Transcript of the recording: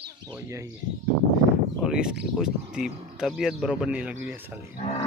वो यही है। और इसकी कुछ तबीयत बरोबर नहीं लग रही है साली।